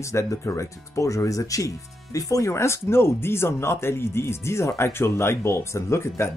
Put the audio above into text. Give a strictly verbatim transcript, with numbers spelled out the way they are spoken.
That the correct exposure is achieved. Before you ask, no, these are not L E Ds, these are actual light bulbs, and look at that.